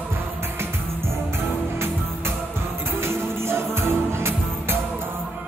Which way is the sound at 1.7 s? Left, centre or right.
Right.